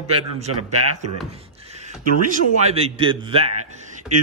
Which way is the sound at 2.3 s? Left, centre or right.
Centre.